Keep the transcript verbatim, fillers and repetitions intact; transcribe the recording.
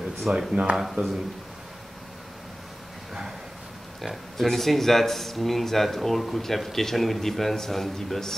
It's like not, doesn't. Yeah. The only thing that means that all cookie application will depend on D-Bus.